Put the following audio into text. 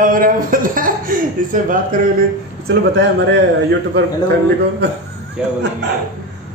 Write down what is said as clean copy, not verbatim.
हो रहा है, इससे बात करोगे। चलो बताएं हमारे यूट्यूबर फैमिली को। क्या बोलेंगे?